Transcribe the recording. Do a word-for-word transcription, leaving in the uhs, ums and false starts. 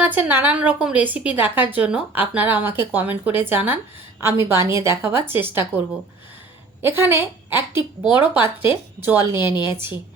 মাছের নানান রকম রেসিপি দেখার জন্য আপনারা আমাকে কমেন্ট করে জানান, আমি বানিয়ে দেখাবার চেষ্টা করব। এখানে একটি বড় পাত্রে জল নিয়ে নিয়েছি।